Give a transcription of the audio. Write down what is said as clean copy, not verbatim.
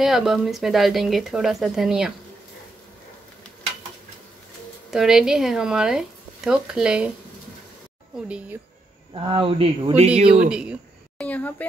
अब हम इसमें डाल देंगे थोड़ा सा धनिया। तो रेडी है हमारे ढोकले। उड़ी गયું। હા, ઉડી ગયું, ઉડી ગયું, ઉડી ગયું। यहाँ पे।